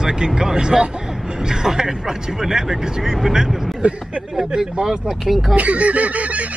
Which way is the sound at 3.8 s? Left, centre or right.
Right.